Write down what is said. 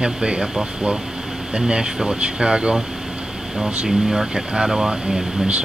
Tampa Bay at Buffalo, then Nashville at Chicago. Then we'll see New York at Ottawa and Minnesota.